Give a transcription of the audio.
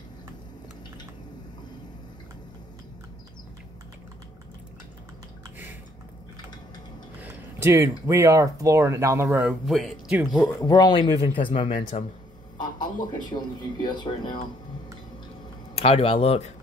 Dude, we are flooring it down the road. Dude, we're only moving because momentum. I'm looking at you on the GPS right now. How do I look?